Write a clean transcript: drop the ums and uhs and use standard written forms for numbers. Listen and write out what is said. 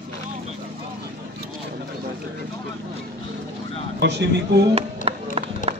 8,5.